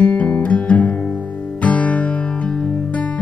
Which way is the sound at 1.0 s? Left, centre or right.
Left.